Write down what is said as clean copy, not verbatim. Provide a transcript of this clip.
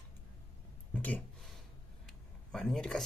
Okey. Maknanya dekat